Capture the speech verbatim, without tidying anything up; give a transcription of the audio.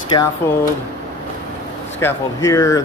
Scaffold, scaffold here.